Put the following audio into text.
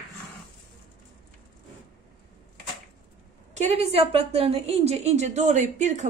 Kereviz yapraklarını ince ince doğrayıp bir kaba